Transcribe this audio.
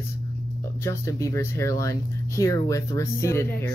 Justin Bieber's hairline here with receded hair.